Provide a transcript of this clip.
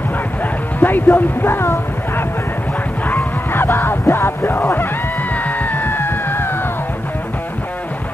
Satan's bell. Heaven to hell.